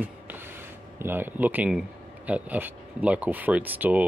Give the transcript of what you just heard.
You know, looking at a local fruit store.